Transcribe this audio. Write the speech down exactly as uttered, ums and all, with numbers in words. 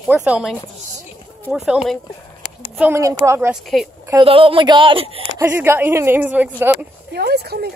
We're filming. We're filming. Filming in progress, Kate. Oh my god. I just got your names mixed up. You always call me.